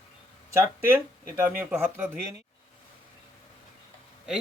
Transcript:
চারটে। এটা আমি একটু হাতটা ধুয়ে নিই। এই।